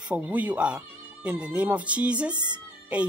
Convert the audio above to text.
For who you are. In the name of Jesus, amen.